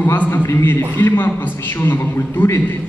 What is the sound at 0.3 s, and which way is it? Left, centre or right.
A man's voice, left.